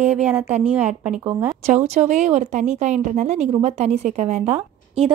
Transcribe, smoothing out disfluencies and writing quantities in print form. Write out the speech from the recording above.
தேவையான தண்ணியும் ஆட் பண்ணிக்கோங்க. சௌச்சோவே ஒரு தண்ணி காயின்றனால நீங்கள் ரொம்ப தண்ணி சேர்க்க வேண்டாம். இதை